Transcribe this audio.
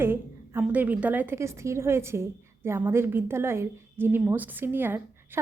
আমাদের বিদ্যালয় থেকে স্থির হয়েছে যে আমাদের বিদ্যালয়ের যিনি মোস্ট সিনিয়র।